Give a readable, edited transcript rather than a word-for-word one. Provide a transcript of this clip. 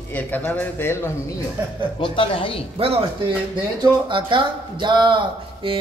El canal es de él, no es mío. Contales ahí. Bueno, de hecho, acá ya.